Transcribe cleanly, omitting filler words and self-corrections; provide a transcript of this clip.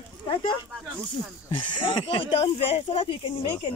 Tate, let's go down there so that we can make an